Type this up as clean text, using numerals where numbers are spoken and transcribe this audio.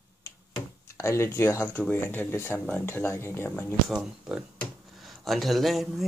I legit have to wait until December until I can get my new phone, but until then,